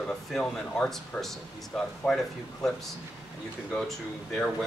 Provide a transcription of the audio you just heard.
Of a film and arts person. He's got quite a few clips, and you can go to their